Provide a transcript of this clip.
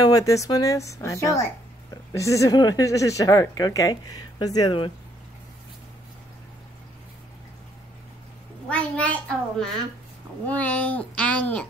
Know what this one is? I don't. Shark. This is a shark. Okay. What's the other one? One right over, Mom. One and.